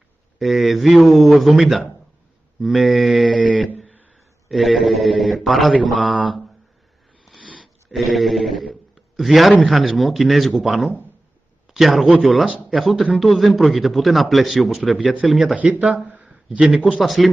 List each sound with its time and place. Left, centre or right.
0.4 s a man's voice: centre
4.5 s a man's voice: centre
5.9 s mantra: centre
7.6 s a man's voice: centre